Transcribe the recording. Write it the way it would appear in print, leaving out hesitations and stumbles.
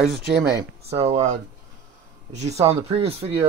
Guys, it's JMay. So, as you saw in the previous video,